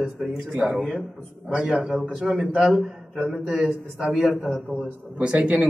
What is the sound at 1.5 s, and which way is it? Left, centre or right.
Speech, centre.